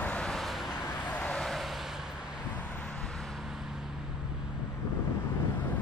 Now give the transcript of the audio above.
(no speech)